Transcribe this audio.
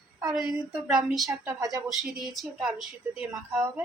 আর ওইদিকে তো ব্রাহ্মী শাকটা ভাজা বসিয়ে দিয়েছি, ওটা আলু সিদ্ধ দিয়ে মাখা হবে।